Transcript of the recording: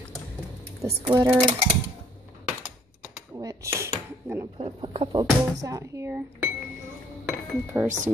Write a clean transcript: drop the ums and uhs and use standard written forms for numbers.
This glitter, which I'm gonna put a couple of bowls out here and pour some.